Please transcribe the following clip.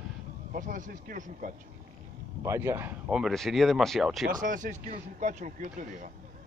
Pasa de 6 kilos un cacho. Vaya, hombre, sería demasiado, chico. Pasa de 6 kilos un cacho, lo que yo te diga.